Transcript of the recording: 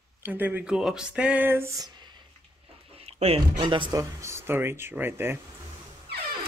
And then we go upstairs. Oh yeah, on that stuff storage right there.